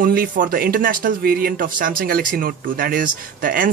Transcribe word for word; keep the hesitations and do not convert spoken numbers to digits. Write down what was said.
Only for the international variant of Samsung Galaxy Note two, that is the N.